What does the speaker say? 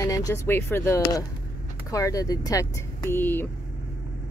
And then just wait for the car to detect the